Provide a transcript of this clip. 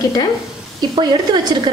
இப்போ எடுத்து வச்சிருக்கிற